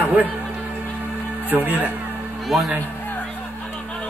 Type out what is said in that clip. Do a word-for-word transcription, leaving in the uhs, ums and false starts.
เว้ย ช่วงนี้แหละ ว่าไง